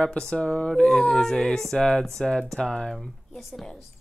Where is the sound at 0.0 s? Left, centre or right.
Centre.